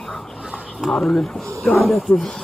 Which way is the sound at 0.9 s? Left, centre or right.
Left.